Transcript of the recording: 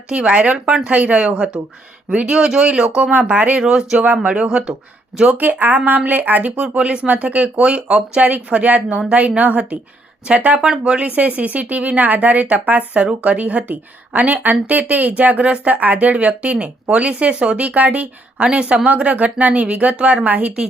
ઝડપથી વાયરલ પણ થઈ રહ્યો હતો. વિડીયો જોઈ લોકોમાં ભારે રોષ જોવા મળ્યો હતો. જો કે આ મામલે આદિપુર પોલીસ મથકે કોઈ ઔપચારિક ફરિયાદ નોંધાઈ ન હતી, છતાં પણ પોલીસે સીસીટીવીના આધારે તપાસ શરૂ કરી હતી અને અંતે તે ઇજાગ્રસ્ત આધેડ વ્યક્તિને પોલીસે શોધી કાઢી અને સમગ્ર ઘટનાની વિગતવાર માહિતી.